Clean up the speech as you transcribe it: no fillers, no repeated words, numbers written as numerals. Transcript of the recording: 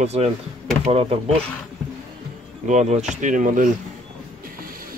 Пациент, перфоратор Bosch 224 модель.